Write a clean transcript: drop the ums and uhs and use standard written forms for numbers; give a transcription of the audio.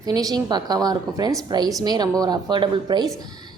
Finishing பக்காவாக இருக்கும் friends. ப்ரைஸுமே ரொம்ப ஒரு அஃபோர்டபுள் ப்ரைஸ்.